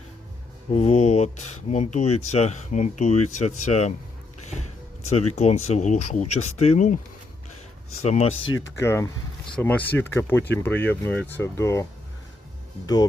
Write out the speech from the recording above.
Вот. Монтується це віконце в глуху частину. Сама сітка потім приєднується до